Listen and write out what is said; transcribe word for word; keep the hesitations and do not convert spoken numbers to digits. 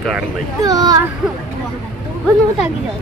Шикарный. Да. Можно вот так делать.